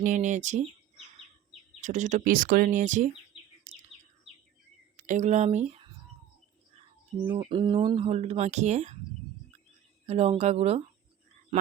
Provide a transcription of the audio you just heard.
নিয়ে নিয়েছি, ছোটো ছোটো পিস করে নিয়েছি। এগুলো আমি নুন হলুদ মাখিয়ে লঙ্কা গুঁড়ো।